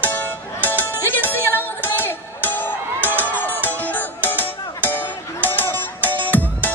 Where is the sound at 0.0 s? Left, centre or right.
Left.